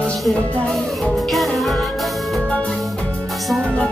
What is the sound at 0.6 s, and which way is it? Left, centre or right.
Music, centre.